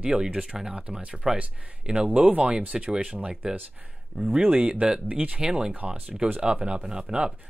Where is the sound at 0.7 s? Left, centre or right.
Right.